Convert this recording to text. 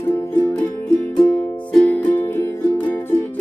Mary sent him to.